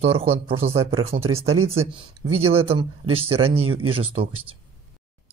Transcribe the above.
Что Архонт просто запер их внутри столицы, видел в этом лишь тиранию и жестокость.